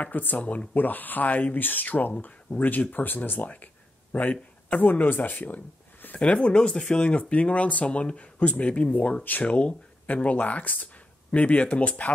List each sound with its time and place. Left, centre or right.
0.0 s speech: left
6.2 s speech: left